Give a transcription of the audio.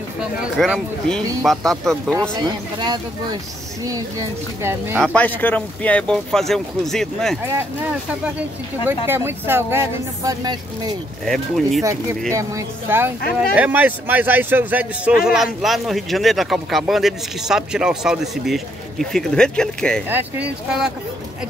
Carampim, batata doce, né? Lembrado gostinho de antigamente. Rapaz, carampim é bom fazer um cozido, né? Não, só pra gente sentir gosto, que é muito salgado e não pode mais comer. É bonito Isso aqui mesmo. Porque é muito sal, então... É, mas aí seu Zé de Souza, lá no Rio de Janeiro, da Copacabana, ele diz que sabe tirar o sal desse bicho, que fica do jeito que ele quer. Eu acho que a gente coloca...